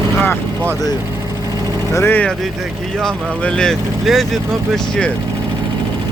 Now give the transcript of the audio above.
Ах, падаю. Риє, дивіться, які ями, але лезет. Лезет, но пищить.